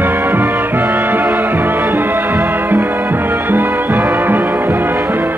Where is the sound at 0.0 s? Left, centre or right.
Right.